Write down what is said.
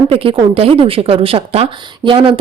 पैकी कोणत्याही दिवशी करू शकता. यानंतर.